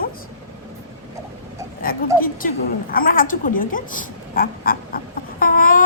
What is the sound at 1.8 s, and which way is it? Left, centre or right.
Speech, left.